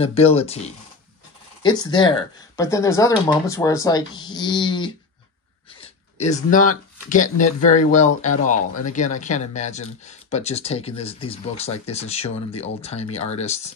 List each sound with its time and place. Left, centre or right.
0.0 s speech: centre
5.8 s a sound: centre
7.1 s speech: left